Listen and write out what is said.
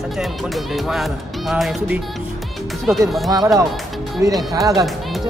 Sẵn cho em một con đường đầy hoa rồi. Hoa em sút đi. Sút đầu tiên của bạn Hoa bắt đầu. Ly này khá là gần.